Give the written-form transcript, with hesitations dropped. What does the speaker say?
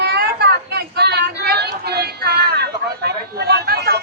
จากแก่งกระจานเพชรบุรีจ้า